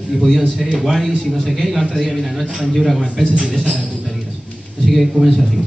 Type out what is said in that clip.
I podien ser guais i no sé què, i l'altre dia: "Mira, no ets tan lliure com et penses i deixa't de tonteries". Així que comença així.